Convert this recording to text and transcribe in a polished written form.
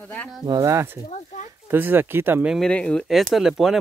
No da, sí. Entonces aquí también, miren, esto le ponen.